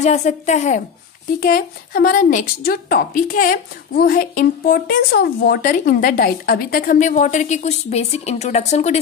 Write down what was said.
जा सकता है। ठीक है, हमारा नेक्स्ट जो टॉपिक है वो है importance of water in the diet. अभी तक हमने वाटर के कुछ बेसिक इंट्रोडक्शन को।